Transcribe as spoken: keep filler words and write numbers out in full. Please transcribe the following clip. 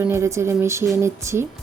নেড়ে চেড়ে মিশিয়ে নিচ্ছি।